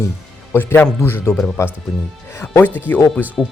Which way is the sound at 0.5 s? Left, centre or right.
Left.